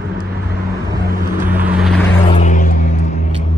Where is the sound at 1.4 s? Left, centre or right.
Centre.